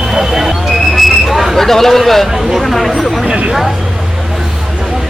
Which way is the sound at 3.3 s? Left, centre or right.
Right.